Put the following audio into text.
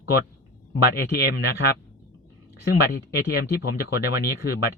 กดบัตร ATM นะครับ ซึ่งบัตร ATM ที่ผมจะกดในวันนี้คือบัตร